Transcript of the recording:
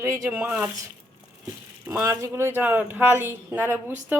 এই যে মাছগুলো ঢালি, নাহলে বুঝতে।